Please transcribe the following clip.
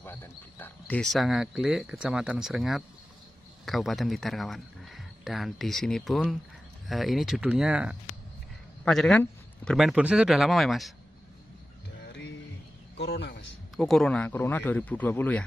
Kabupaten Blitar. Desa Ngaglik, Kecamatan Srengat, Kabupaten Blitar kawan. Dan di sini pun ini judulnya panjenengan bermain bonsai sudah lama ya Mas? Dari Corona Mas. Oh, Corona 2020 ya?